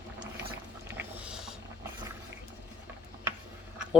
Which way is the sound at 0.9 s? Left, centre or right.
Centre.